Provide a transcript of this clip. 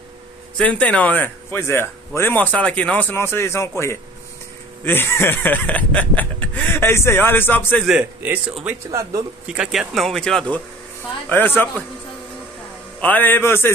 Vocês não tem não, né? Pois é. Vou nem mostrar ela aqui não, senão vocês vão correr. É isso aí, olha só pra vocês verem. Esse, o ventilador não fica quieto não, o ventilador. Olha só. Olha aí pra vocês.